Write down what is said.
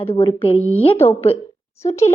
அது ஒரு பெரிய தோப்பு. சுற்றிலும்.